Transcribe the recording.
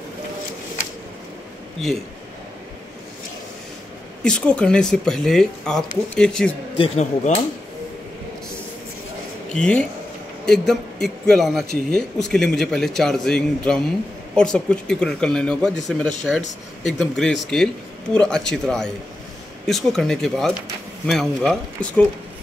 ये इसको करने से पहले आपको एक चीज़ देखना होगा कि ये एकदम इक्वल आना चाहिए। उसके लिए मुझे पहले चार्जिंग, ड्रम और सब कुछ इक्वल कर लेना होगा, जिससे मेरा शेड्स एकदम ग्रे स्केल पूरा अच्छी तरह आए। इसको करने के बाद मैं आऊँगा इसको।